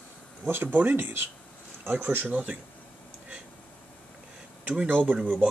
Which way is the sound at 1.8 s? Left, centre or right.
Right.